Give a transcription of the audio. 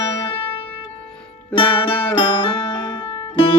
ลาลาลา มี